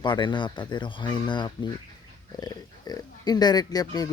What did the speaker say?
পারে না, তাদের হয় না। আপনি ইনডাইরেক্টলি আপনি।